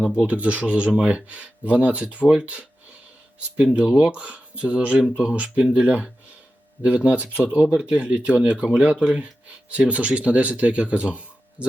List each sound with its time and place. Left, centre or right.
0.3 s speech: right